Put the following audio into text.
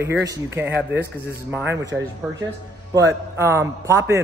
Here, so you can't have this because this is mine, which I just purchased. But pop in.